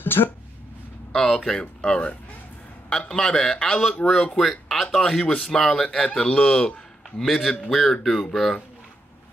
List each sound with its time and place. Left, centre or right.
0.0 s speech: left
1.1 s speech: centre
4.4 s speech: centre
5.9 s speech: left
7.2 s speech: centre